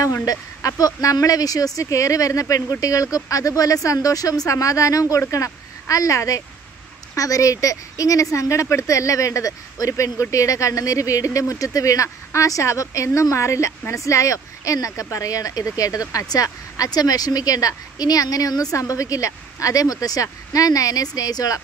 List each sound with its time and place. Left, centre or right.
0.0 s speech: left